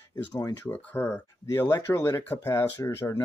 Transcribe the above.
is going to occur. The electrolytic capacitors are